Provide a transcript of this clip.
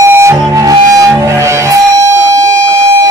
(no speech)